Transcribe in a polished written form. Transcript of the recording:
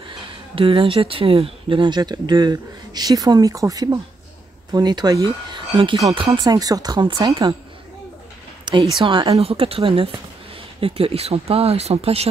De lingettes, de chiffon microfibre pour nettoyer. Donc ils font 35 sur 35 et ils sont à 1,89 €. Et qu'ils sont pas chers.